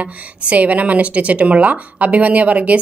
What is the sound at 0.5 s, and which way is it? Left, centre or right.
Speech, right.